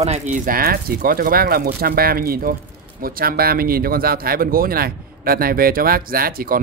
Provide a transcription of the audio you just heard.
Con này thì giá chỉ có cho các bác là 130.000 thôi. 130.000 cho con dao thái vân gỗ như này. Đợt này về cho bác giá chỉ còn.